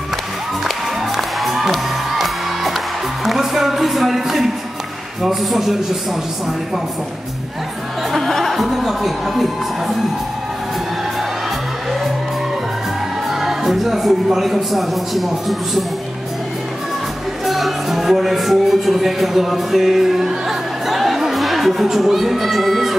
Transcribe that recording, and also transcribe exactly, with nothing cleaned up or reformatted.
Bon. On va se faire un truc, ça va aller très vite. Non, ce soir, je, je sens, je sens, elle n'est pas en forme. Peut-être après, après, c'est pas fini. Comme ça, il faut lui parler comme ça, gentiment, tout doucement. On voit l'info, tu reviens un quart d'heure après. Puis après, tu reviens, quand tu reviens, ça